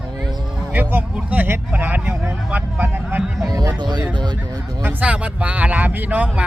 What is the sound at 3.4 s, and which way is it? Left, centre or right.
Speech, right.